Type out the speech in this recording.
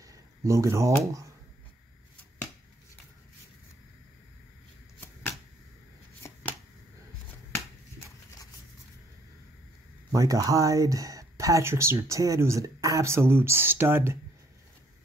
Logan Hall. Micah Hyde. Patrick Surtain, who's an absolute stud.